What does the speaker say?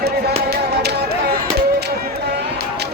झाला या मैदानात. 1-0.